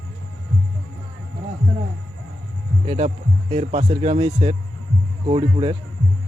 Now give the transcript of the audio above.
এটা এর পাশের গ্রামেই সেট, গৌরীপুরের।